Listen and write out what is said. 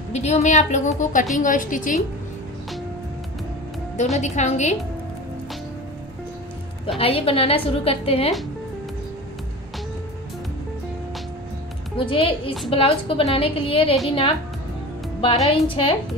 Video में आप लोगों को कटिंग और स्टिचिंग दोनों दिखाऊंगी। तो आइए बनाना शुरू करते हैं। मुझे इस ब्लाउज को बनाने के लिए रेडी नाप 12 इंच है।